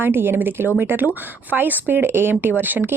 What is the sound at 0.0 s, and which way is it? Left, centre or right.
Speech, right.